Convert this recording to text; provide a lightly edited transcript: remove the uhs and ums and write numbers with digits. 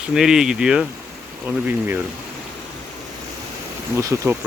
Su nereye gidiyor onu bilmiyorum. Bu su toprak.